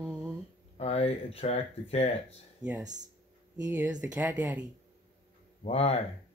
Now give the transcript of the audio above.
I attract the cats. Yes. He is the cat daddy. Why?